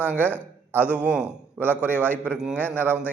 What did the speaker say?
அதுவும் விலை குறைய வாய்ப்பு இருக்குங்க. நேராக வந்து.